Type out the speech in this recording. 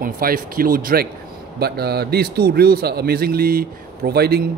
5 kilo drag. But these two reels are amazingly providing.